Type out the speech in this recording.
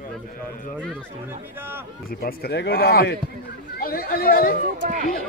Mit der Ansage, dass die Sebastian. Sehr gut, David. Alle, alle, alle.